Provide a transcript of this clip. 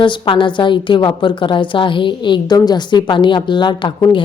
पाण्याचा इथे वापर करायचा आहे. एकदम जास्ती पाणी आपल्याला टाकून घ्यायचं.